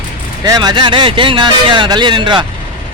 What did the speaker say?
டேய் மச்சான், டேய் சேங்க, நான் தள்ளியே நின்றா.